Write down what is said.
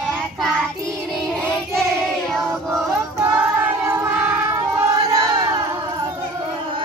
खातिर हेके।